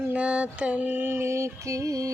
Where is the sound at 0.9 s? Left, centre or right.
Right.